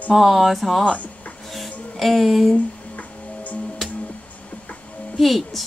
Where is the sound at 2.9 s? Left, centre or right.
Left.